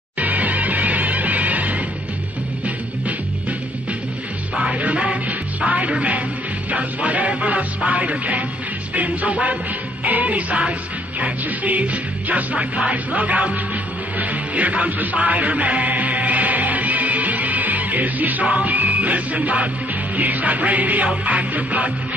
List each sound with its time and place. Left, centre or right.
0.2 s music: right
4.6 s music: right